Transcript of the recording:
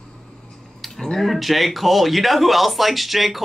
Ooh, J. Cole. You know who else likes J. Cole?